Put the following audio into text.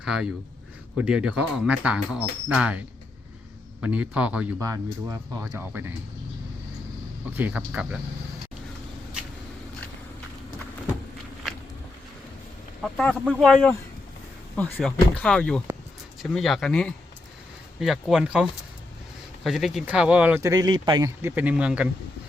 ข้าวอยู่คนเดียวเดี๋ยวเขาออกหน้าต่างเขาออกได้ วันนี้พ่อเขาอยู่บ้านไม่รู้ว่าพ่อเขาจะออกไปไหน โอเคครับกลับแล้ว เอาตาทำไมไวอ่ะ โอ้เสือกินข้าวอยู่ ฉันไม่อยากอันนี้ ไม่อยากกวนเขา เขาจะได้กินข้าวเพราะว่าเราจะได้รีบไปไงรีบไปในเมืองกัน